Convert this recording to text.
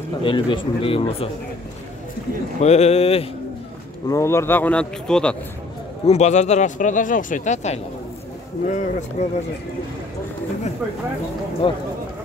55 000 деген болсо. Ой, мыналар дагы мынаны тутуп атат. Бүгүн базарда распродажа окшойт, а, тайлар? Распродажа.